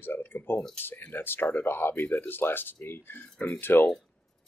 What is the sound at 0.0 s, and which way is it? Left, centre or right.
Speech, left.